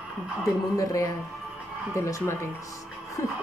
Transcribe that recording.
Del mundo real, de los muggles.